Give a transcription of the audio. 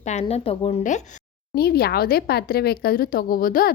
ಪ್ಯಾನ್ನ ತೊಗೊಂಡೆ. ನೀವು ಯಾವುದೇ ಪಾತ್ರೆ ಬೇಕಾದರೂ ತೊಗೋಬೋದು.